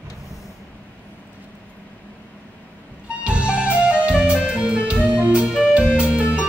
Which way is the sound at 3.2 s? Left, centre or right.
Centre.